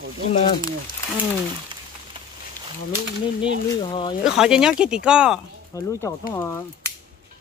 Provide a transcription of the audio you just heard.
Nhưng mà Ừ. Họ cho nhớ cái tí co. Họ lúc chậu trong.